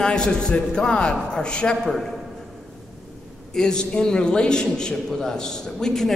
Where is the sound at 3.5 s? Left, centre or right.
Centre.